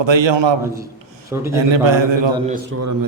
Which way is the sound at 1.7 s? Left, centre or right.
Right.